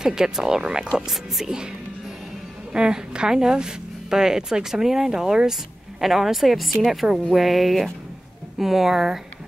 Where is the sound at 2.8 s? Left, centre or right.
Right.